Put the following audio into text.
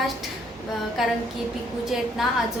कारण की पिकूचे आहेत ना अजून.